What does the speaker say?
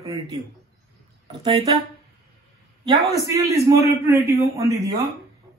Electronegative. ಅರ್ಥ ಆಯ್ತಾ? ಯಾವಾಗ Cl is more electronegative ಹೊಂದಿದೆಯೋ.